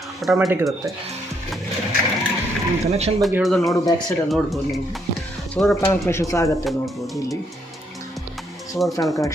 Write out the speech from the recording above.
Automatic ಇರುತ್ತೆ. Connection ಬಗ್ಗೆ ಹೇಳೋದು ನೋಡು, ಬ್ಯಾಕ್ ಸೈಡಲ್ಲಿ ನೋಡ್ಬೋದು ನೀವು. Solar panel connections ಆಗುತ್ತೆ, ನೋಡ್ಬೋದು ಇಲ್ಲಿ solar panel connection.